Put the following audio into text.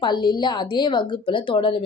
பள்ளியில் அதே வகுப்பில் தொடர.